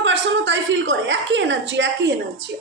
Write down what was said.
পার্সনও তাই ফিল করে। একই এনার্জি, একই এনার্জি।